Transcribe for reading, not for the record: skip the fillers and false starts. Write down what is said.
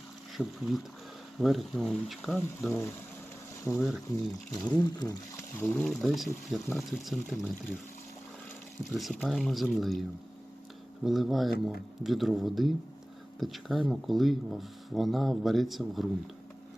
щоб від верхнього вічка до поверхні ґрунту було 10-15 см. І присипаємо землею. Виливаємо відро води та чекаємо, коли вона вбереться в ґрунт.